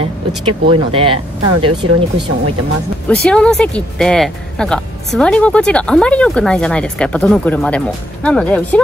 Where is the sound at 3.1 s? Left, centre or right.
Centre.